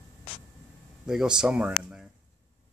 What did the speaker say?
They go somewhere in there.